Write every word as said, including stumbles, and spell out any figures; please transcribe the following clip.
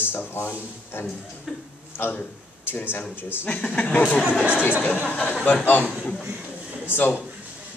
Stuff on and other tuna sandwiches, which taste good. But um, so.